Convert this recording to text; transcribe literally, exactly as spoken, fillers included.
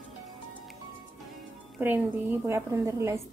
Prendí, voy a prender la